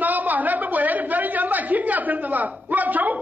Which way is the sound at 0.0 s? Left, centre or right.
Right.